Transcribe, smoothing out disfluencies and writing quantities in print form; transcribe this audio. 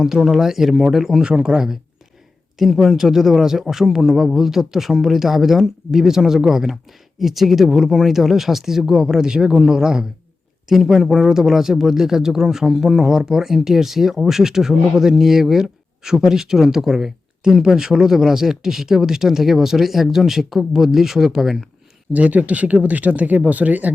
মন্ত্রণালয় এর মডেল অনুসরণ করা হবে। 3.14-তে বলা আছে, অসম্পূর্ণ বা ভুল তথ্য সম্বলিত আবেদন বিবেচনাযোগ্য হবে না। ইচ্ছাকৃত ভুল প্রমাণিত হলে শাস্তিযোগ্য অপরাধ হিসেবে গণ্য করা হবে। 3.15-তে বলা আছে, বদলি কার্যক্রম সম্পন্ন হওয়ার পর এনটিআরসিএ অবশিষ্ট শূন্যপদের নিয়োগের সুপারিশ চূড়ান্ত করবে। 3.16-তে বলা আছে, একটি শিক্ষা প্রতিষ্ঠান থেকে বছরে একজন শিক্ষক বদলির সুযোগ পাবেন। যেহেতু একটি শিক্ষা প্রতিষ্ঠান থেকে বছরে এক